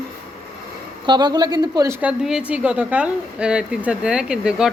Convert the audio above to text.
কভারগুলো কিন্তু পরিষ্কার ধুয়েছি গতকাল 3-4 দিনে, কিন্তু।